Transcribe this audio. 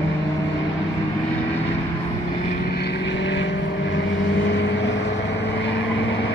(no speech)